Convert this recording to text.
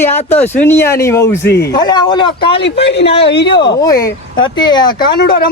આ તો સુનિયાની વહુ છે. અરે, ઓલો કાલી પડીને આવ્યો હીરો. ઓય. તે કાનુડો.